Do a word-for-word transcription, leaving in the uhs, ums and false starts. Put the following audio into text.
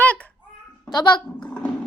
बघ, तो बघ.